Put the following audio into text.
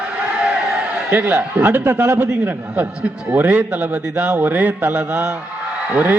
கேக்கல. அடுத்த தளபதிங்கிறாங்க. ஒரே தளபதி தான், ஒரே தலை தான், ஒரே.